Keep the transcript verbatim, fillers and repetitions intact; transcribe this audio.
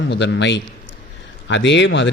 முதன்மை. அதே மாதிரி.